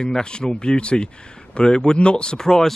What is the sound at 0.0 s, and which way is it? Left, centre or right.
Speech, centre.